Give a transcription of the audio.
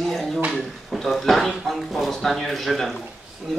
Ein Jude. To dla nich on pozostanie Żydem. Und die